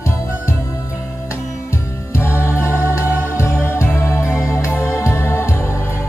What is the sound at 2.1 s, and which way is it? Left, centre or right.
Music, left.